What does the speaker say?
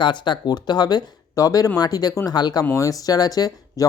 কাজটা করতে হবে। টবের মাটি দেখুন হালকা ময়েশ্চার আছে।